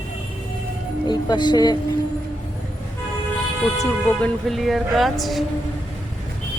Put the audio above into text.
এই পাশে প্রচুর বোগেনভেলিয়ার গাছ।